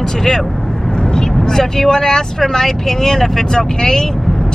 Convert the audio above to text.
To do. So if you want to ask for my opinion, if it's okay.